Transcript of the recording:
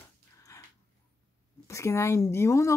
Parce qu'il y en a un, il me dit, on